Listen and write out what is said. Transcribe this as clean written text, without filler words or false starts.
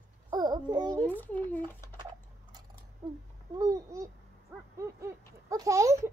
Okay. Okay.